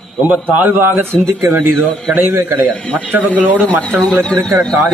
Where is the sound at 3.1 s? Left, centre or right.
Right.